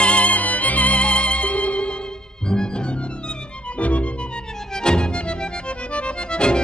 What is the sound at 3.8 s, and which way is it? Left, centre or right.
Music, left.